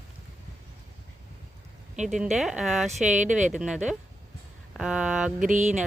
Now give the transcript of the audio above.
ഇതിന്റെ ഷെയ്ഡ് വരുന്നത് ഗ്രീൻ.